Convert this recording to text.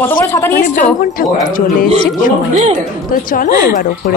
কত বড় ছাতা নিয়ে এসছো? ব্রাহ্মণ ঠাকুর চলে এসেছেন সময়। তো চলো এবার ওপরে।